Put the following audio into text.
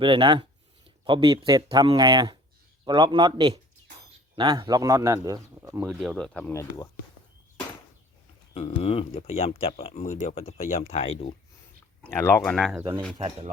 ไปเลยนะ พอบีบเสร็จทำไงอ่ะ ก็ล็อกน็อตดิ นะล็อกน็อตนะเดี๋ยวมือเดียวด้วยทำไงดีวะ เดี๋ยวพยายามจับอะมือเดียวก็จะพยายามถ่ายดู อ่ะล็อกแล้วนะตอนนี้ชาติจะล็อก